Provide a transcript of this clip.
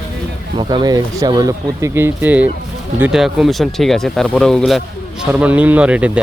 মোকামের হিসাব হলো প্রতি কেজিতে 2 টাকা কমিশন ঠিক আছে, তারপরে ওগুলা সর্বনিম্ন রেটে দেয়।